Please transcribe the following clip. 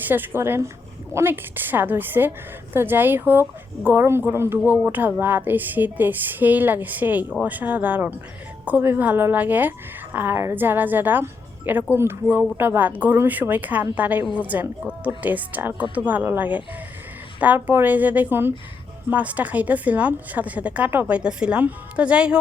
বিশ্বাস করেন অনেক স্বাদ হয়েছে। তো যাই হোক, গরম গরম ধোয়া ওঠা ভাত এই শীতে সেই লাগে, সেই অসাধারণ, খুবই ভালো লাগে। আর যারা যারা এরকম ধোয়া ওঠা ভাত গরমের সময় খান তারাই বোঝেন কত টেস্ট আর কত ভালো লাগে। তারপরে যে দেখুন মাছটা খাইতেছিলাম, সাথে সাথে কাটাও পাইতেছিলাম। তো যাই হোক।